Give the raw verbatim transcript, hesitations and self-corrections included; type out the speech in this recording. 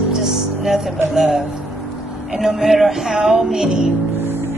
Just nothing but love. And no matter how many.